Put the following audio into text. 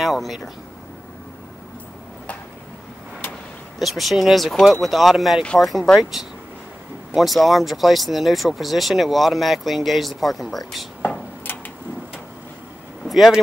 Hour meter. This machine is equipped with the automatic parking brakes. Once the arms are placed in the neutral position, it will automatically engage the parking brakes. If you have any